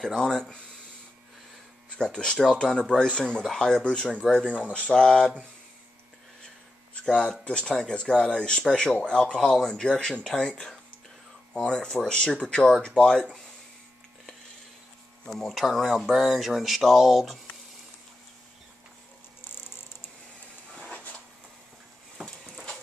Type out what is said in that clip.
On it. It's got the stealth underbracing with the Hayabusa engraving on the side. This tank has got a special alcohol injection tank on it for a supercharged bike. I'm going to turn around, bearings are installed.